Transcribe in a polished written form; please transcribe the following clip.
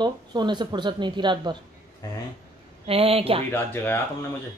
तो सोने से फुर्सत नहीं थी रात भर। हैं? हैं क्या? पूरी रात जगाया तुमने मुझे।